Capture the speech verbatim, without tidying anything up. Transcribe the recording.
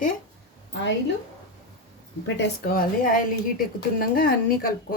Oil పెట్టేసుకోవాలి. Oil heat ఎక్కుతుండగా అన్నీ కలుపుకో.